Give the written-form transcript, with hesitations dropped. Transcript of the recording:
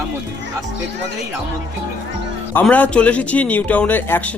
রাম মন্দির। আজকে তোমাদের এই রাম মন্দিরটি ঘুরে দেখাবো। আমরা চলে এসেছি নিউ টাউনের অ্যাকশন।